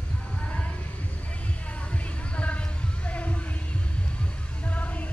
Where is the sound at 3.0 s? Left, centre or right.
Left.